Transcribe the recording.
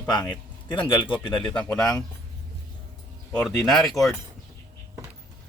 Pangit. Tinanggal ko, pinalitan ko ng ordinary cord.